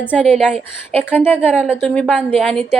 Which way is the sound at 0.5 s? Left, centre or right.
Right.